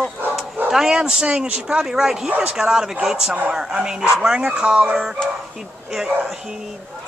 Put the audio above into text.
Diane's saying, and she's probably right, he just got out of a gate somewhere. I mean, he's wearing a collar. He